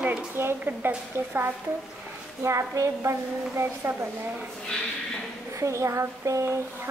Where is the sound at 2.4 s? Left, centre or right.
Right.